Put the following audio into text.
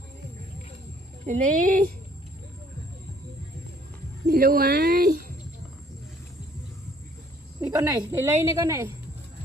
លីលីលីលូហើយនេះកូននេះលីលីនេះកូននេះ។